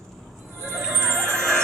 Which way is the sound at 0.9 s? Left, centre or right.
Right.